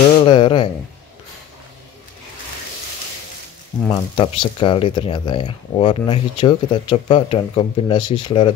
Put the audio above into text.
Selereng. Mantap sekali ternyata ya. Warna hijau kita coba dan kombinasi seleret.